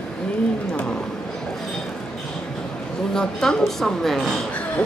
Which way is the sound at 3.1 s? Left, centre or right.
Centre.